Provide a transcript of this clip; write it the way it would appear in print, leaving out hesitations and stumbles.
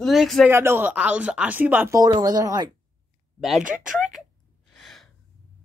The next thing I know, I see my phone over there like, magic trick?